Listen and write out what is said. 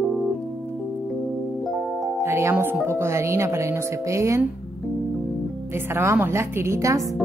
Agregamos un poco de harina para que no se peguen. Desarmamos las tiritas.